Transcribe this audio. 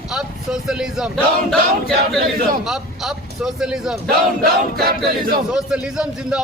Up socialism. Down, down capitalism. Up, up socialism. Down, down capitalism. Socialism.